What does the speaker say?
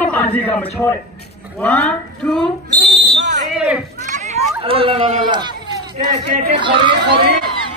ပါစီကမချောတယ်။ 1 2 3 အလာလာလာလာကဲကဲကဲခေါ်ပြီးခေါ်ပြီး။